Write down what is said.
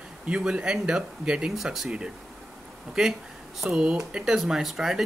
You will end up getting succeeded. Okay, so it is my strategy.